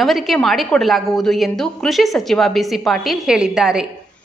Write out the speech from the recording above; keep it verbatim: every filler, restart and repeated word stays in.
ಮನವರಿಕೆ ಮಾಡಿಕೊಡಲಾಗುವುದು ಎಂದು ಕೃಷಿ ಸಚಿವ ಬಿಸಿ ಪಾಟೀಲ್ ಹೇಳಿದ್ದಾರೆ.